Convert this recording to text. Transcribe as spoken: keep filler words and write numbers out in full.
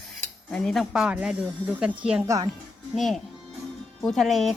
วันนี้ต้องป้อนแล้วดูดูกันเชียงก่อน นี่ ปูทะเล